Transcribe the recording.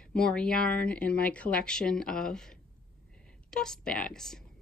More yarn in my collection of dust bags.